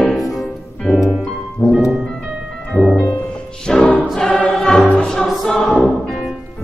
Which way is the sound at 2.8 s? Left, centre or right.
Left.